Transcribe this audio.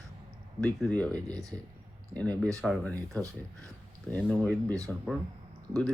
દીકરી હવે જે છે એને બેસાડવાની થશે, તો એનું એડમિશન પણ ગુજરાત.